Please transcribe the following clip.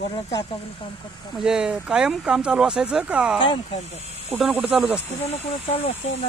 वडिलांच्या हाताखाली काम करतात. म्हणजे कायम काम चालू असायचं का? कायम कायम. कुठं ना कुठं चालूच असतं? कुठं ना कुठं चालू असतं.